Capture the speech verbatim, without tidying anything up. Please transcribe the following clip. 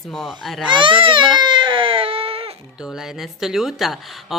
Smo radovima. Dola je nešto ljuta.